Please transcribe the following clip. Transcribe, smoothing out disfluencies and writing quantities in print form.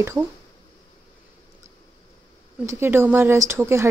हो। देखिए डो हमारा रेस्ट होके हट।